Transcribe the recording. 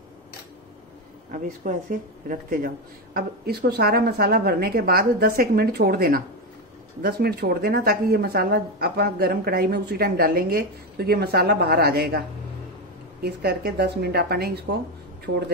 अब इसको ऐसे रखते जाओ। अब इसको सारा मसाला भरने के बाद 10 एक मिनट छोड़ देना, 10 मिनट छोड़ देना, ताकि ये मसाला आप गर्म कढ़ाई में उसी टाइम डालेंगे तो ये मसाला बाहर आ जाएगा। इस करके 10 मिनट आपने इसको छोड़ देना।